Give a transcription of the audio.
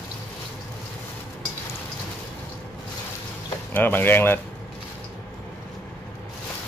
Đó, bạn rang lên.